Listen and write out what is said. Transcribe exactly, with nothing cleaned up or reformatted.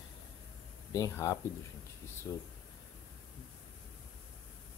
Bem rápido, gente. Isso.